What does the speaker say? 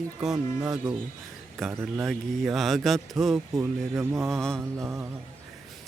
কন্যা গো, কার লাগিয়া গাথ ফুলের মালা।